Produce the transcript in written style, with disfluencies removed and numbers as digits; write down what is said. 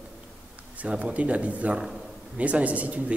C'est rapporté d'Abi Dharr. Mais ça nécessite une